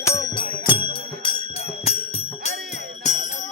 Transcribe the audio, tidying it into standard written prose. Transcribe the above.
Hari.